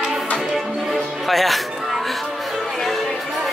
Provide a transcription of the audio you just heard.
Kaya.